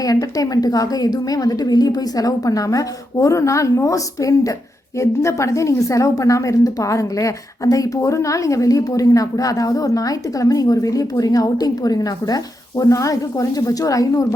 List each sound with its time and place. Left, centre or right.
0.0 s a woman's voice: left